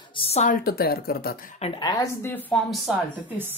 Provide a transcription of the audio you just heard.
Salt तयार करतात. And as they form salt, ते.